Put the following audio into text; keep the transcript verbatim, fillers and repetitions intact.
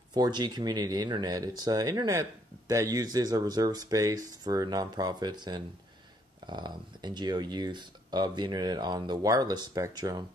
four G community internet. It's uh, internet that uses a reserved space for nonprofits and um, N G O use of the internet on the wireless spectrum.